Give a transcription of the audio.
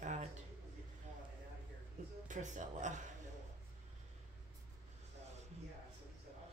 Got Priscilla.